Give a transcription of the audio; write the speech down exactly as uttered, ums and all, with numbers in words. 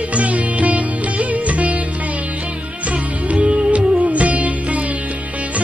(no speech)